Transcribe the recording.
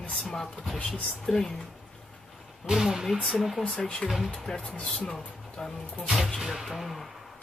Nesse mapa aqui, achei estranho. Normalmente você não consegue chegar muito perto disso não, tá? Não consegue chegar tão.